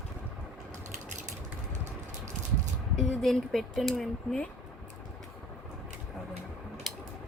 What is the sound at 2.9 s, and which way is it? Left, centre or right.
Speech, centre.